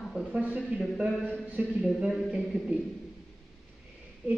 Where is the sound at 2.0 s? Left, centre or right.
Centre.